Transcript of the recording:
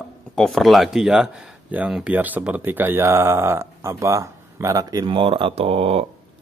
Cover lagi ya, yang biar seperti kayak apa merek Ilmor atau